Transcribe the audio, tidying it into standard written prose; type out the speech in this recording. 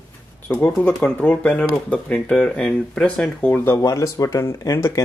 So go to the control panel of the printer and press and hold the wireless button and the